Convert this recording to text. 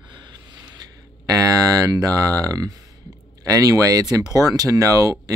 And anyway, it's important to note